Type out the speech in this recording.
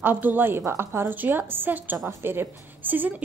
Abdullayeva aparıcıya sərt cavab verib. Sizin